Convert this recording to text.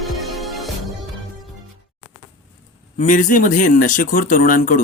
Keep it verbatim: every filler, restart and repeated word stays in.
मिरजेमध्ये नशेखोर तरुणांकडून.